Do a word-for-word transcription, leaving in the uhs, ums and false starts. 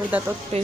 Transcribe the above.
With the toothpaste.